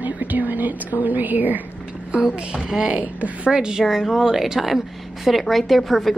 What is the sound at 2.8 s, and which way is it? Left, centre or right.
Speech, right.